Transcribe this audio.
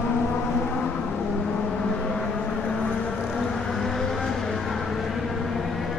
(no speech)